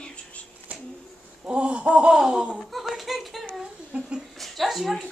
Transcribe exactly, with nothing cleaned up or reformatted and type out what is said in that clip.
Whoa. I can't get around. Josh, you have to.